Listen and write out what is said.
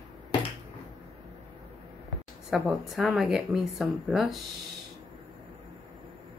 It's about time I get me some blush.